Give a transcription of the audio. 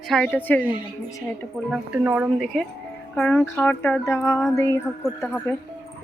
শাড়িটা ছেড়ে নিলাম, শাড়িটা পরলাম একটু নরম দেখে, কারণ খাওয়াটা দেওয়া দিই করতে হবে।